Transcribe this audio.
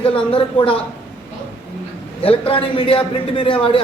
అందరూ కూడా electronic media, print media వాడి.